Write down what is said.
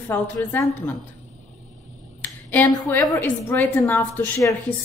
Felt resentment. And whoever is brave enough to share his